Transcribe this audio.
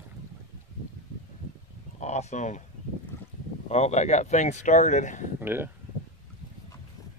Awesome. Well, that got things started. Yeah.